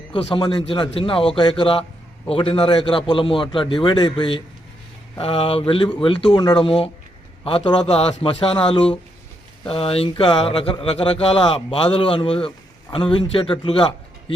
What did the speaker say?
సంబంధించిన చిన్న 1 ఎకరా 1.5 ఎకరా పొలము అట్లా డివైడ్ అయిపోయి వెళ్తూ ఉండడము, ఆ తర్వాత శ్మశానాలు, ఇంకా రకరకాల బాధలు అనుభవించేటట్లుగా.